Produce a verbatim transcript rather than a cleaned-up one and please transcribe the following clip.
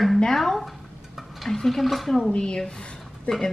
Now, I think I'm just gonna leave the